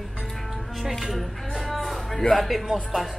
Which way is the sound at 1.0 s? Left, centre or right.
Centre.